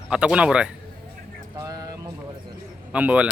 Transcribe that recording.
आता कोणाबरोबर आहे? आता मुंबईवाल्याचं. मुंबईवाल्या.